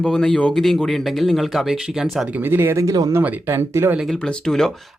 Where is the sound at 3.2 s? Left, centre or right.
Right.